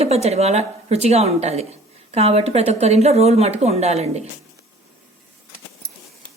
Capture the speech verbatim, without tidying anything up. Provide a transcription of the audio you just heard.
పచ్చడి బాగా రుచిగా ఉంటుంది కాబట్టి ప్రతి ఒక్కరింట్లో రోలు మటుకు ఉండాలండి.